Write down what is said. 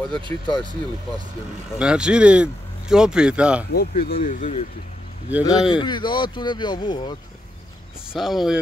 Pa da čitaj silni pas jebi. Znači ide opet, a? Opet 11 9. 11. Drugi datum ne bi ja Bog. Samo.